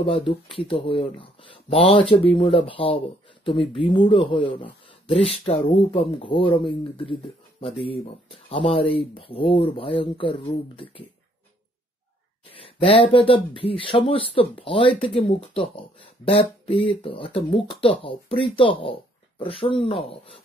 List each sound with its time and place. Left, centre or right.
0.0 s speech: left
12.4 s speech: left